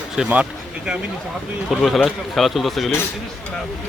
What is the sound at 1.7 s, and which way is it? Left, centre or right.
A man's voice, centre.